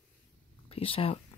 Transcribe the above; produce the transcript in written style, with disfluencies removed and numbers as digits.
Peace out.